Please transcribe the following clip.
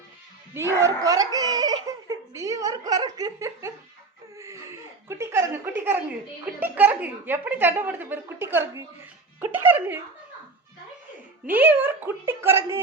நீ ஒரு குரங்கு, நீ ஒரு குரங்கு, குட்டி குரங்கு, குட்டி குரங்கு, குட்டி குரங்கு. எப்படி சண்டை போடுது பாரு. குட்டி குரங்கு, குட்டி குரங்கு, நீ ஒரு குட்டி குரங்கு.